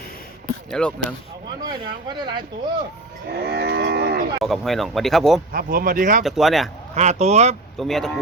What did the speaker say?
เดี๋ยวลูกหนัง เอาหัวน้อยเนี่ยก็ได้หลายตัว กับห้อยหน่องสวัสดีครับผม ครับผมสวัสดีครับ จากตัวเนี่ย ห้าตัวครับ ตัวเมียตัวผู้